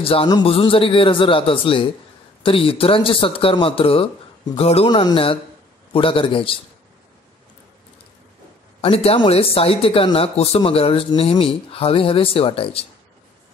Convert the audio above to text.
जाणून बुजून जरी गैरहजर राहत असले तरी इतरांचे सत्कार मात्र घडवून आणण्यात पुढाकार घ्यायचे आणि त्यामुळे साहित्यिकांना कुसुमाग्रज नेहमी हवे हवेसे वाटायचे.